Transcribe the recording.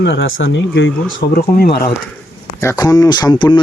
রাসায়নিক, জৈব সব রকমই মারা হতো। এখন সম্পূর্ণ।